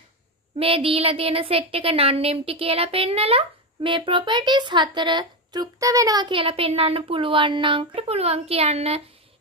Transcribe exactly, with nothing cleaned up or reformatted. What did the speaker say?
මේ දීලා තියෙන සෙට් එක non empty කියලා පෙන්නලා මේ properties හතර තෘප්ත වෙනවා කියලා පෙන්වන්න පුළුවන් නම් අපිට පුළුවන් කියන්න.